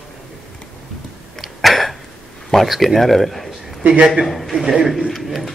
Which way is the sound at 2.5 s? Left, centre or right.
Centre.